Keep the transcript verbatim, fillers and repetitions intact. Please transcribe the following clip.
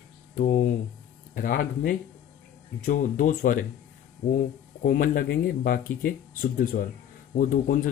तो राग में जो दो स्वर हैं वो कोमल लगेंगे, बाकी के शुद्ध स्वर। वो दो कौन से?